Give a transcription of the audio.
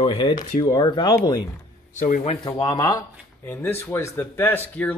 Go ahead to our Valvoline. So we went to Walmart, and this was the best gear.